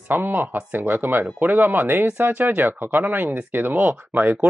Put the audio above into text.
38,500マイル。これが燃油サーチャージはかからないんですけれども、エコ